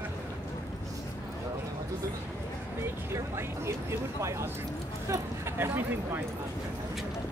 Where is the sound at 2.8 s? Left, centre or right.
Right.